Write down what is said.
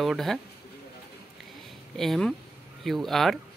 Word है MUR।